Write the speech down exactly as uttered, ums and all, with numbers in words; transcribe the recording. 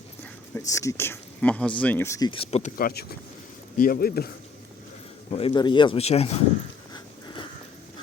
Скільки магазинів, скільки спотикачок. Є вибір. Вибір є, звичайно.